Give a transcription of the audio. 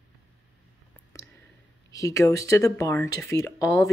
He goes to the barn to feed all